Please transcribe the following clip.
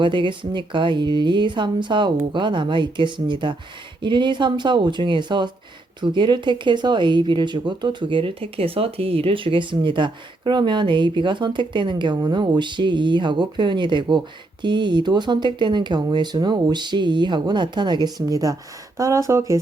되겠습니까? 1, 2, 3, 4, 5가 남아 있겠습니다. 1, 2, 3, 4, 5 중에서 두 개를 택해서 A, B를 주고 또 두 개를 택해서 D, E를 주겠습니다. 그러면 A, B가 선택되는 경우는 OC, E 하고 표현이 되고 D, E도 선택되는 경우의 수는 OC, E 하고 나타나겠습니다. 따라서